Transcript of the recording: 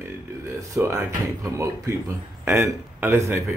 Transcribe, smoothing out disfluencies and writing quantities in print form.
To do that, so I can't promote people. And unless they pay.